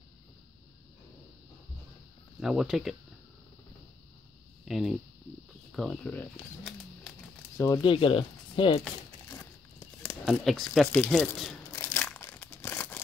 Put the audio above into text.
I will take it. And Colin Perez. So I did get a hit, unexpected hit.